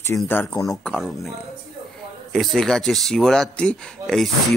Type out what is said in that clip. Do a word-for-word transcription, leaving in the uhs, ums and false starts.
চিন্তার কোনো কারণ নেই। এসে গেছে শিবরাত্রি। এই শিব।